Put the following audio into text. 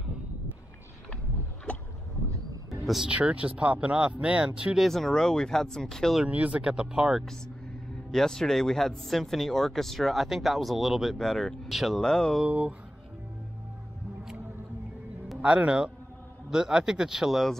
This church is popping off. Man, 2 days in a row we've had some killer music at the parks. Yesterday we had symphony orchestra. I think that was a little bit better. Cello. I don't know. I think the cello's